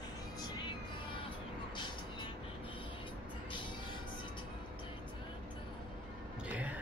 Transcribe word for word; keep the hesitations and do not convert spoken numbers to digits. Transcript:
Yeah.